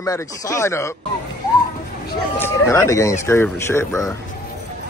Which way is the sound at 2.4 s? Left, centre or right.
Centre.